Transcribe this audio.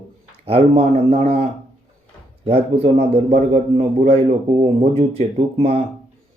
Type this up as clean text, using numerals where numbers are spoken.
હાલમાં નંદાણા રાજપૂતોના દરબારગઢનો બુરાયેલો કૂવો મોજૂદ છે. ટૂંકમાં.